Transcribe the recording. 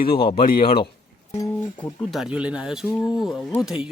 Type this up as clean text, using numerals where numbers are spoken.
કીધું હોભળીએ હળો. ખોટું ધાર્યું લઈને આવ્યો છું, અવળું થઈ ગયું.